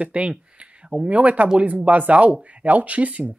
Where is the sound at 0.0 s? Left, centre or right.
Right.